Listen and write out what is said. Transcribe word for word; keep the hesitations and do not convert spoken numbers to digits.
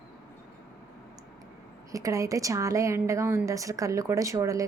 ఇక్కడైతే చాలా ఎండగా ఉంది, అసలు కళ్ళు కూడా చూడలేక.